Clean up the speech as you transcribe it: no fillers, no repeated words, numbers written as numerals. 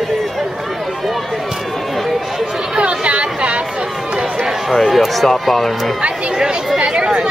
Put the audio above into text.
She didn't go out that fast. All right, yeah, stop bothering me. I think it's better.